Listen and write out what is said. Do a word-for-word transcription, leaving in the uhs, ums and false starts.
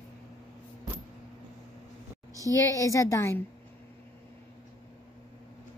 Here is a dime.